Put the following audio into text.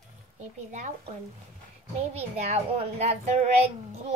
Maybe that one. Maybe that one. That's the red.